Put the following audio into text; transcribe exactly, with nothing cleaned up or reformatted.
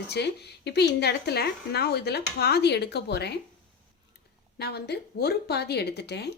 இப்போ இந்த இடத்துல நான் இதில் பாதி எடுக்க போகிறேன். நான் வந்து ஒரு பாதி எடுத்துட்டேன்.